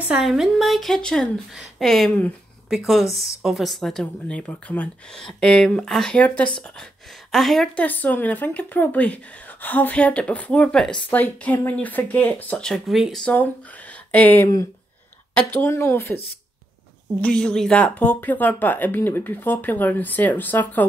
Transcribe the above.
I'm in my kitchen, because obviously I don't want my neighbour coming. I heard this song, and I think I probably have heard it before, but it's like when you forget such a great song. I don't know if it's really that popular, but I mean it would be popular in certain circles.